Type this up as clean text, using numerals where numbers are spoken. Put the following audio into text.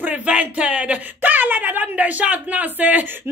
prevented. Car ladder don dey shout now say.